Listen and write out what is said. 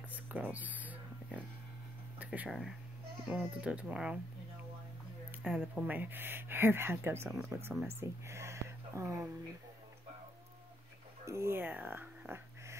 It's gross. I took a shower. We'll have to do it tomorrow. I had to pull my hair back up so it looks so messy. Yeah.